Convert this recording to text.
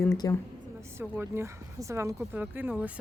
У нас сьогодні зранку прокинулися.